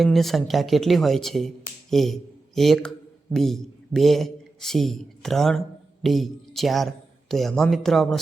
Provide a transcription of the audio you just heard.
ની સંખ્યા કેટલી હોય છે? એ 1, બી 2, સી 3, ડી 4. તો એમાં મિત્રો, આપણો